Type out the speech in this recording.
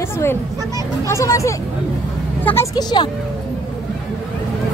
Well. Asa man si Sakay siya?